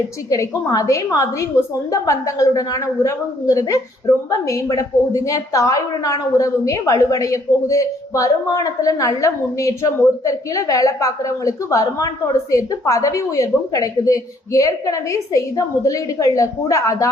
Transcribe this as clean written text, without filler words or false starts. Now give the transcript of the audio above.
வெற்றி கிடைக்கும். அதே மாதிரி உங்க சொந்த பந்தங்களுடனான உறவுங்கிறது ரொம்ப மேம்பட போகுதுங்க. தாயுடனான உறவுமே வலுவடைய போகுது. வருமானத்துல நல்ல முன்னேற்றம். ஒருத்தர் கீழே வேலை பார்க்கறவங்களுக்கு வருமானத்தோடு சேர்த்து பதவி உயர்வும் கிடைக்குது. ஏற்கனவே செய்த முதலீடுகள்ல கூட, அதாவது